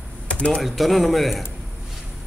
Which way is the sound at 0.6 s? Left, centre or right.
Centre.